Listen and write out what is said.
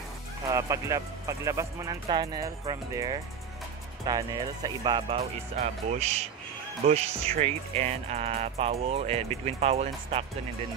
Paglabas mo ng tunnel from there, tunnel sa ibabaw is Bush Street and Powell, and between Powell and Stockton, and then